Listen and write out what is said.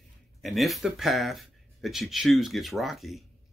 And if the path that you choose gets rocky,